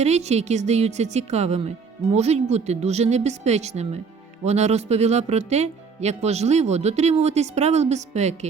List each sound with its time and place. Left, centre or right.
0.0 s speech: centre